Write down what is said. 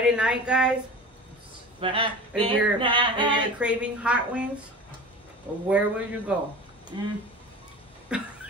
Friday night, guys. If you're craving hot wings, where would you go?